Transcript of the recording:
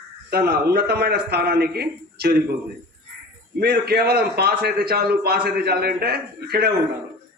తన ఉన్నతమైన స్థానానికి చేరుకుంది. మీరు కేవలం పాస్ అయితే చాలు, పాస్ అయితే చాలు అంటే ఇక్కడే ఉంటారు.